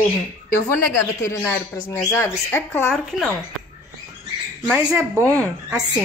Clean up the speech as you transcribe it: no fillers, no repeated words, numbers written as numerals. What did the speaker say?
Eu vou negar veterinário para as minhas aves? É claro que não. Mas é bom, assim.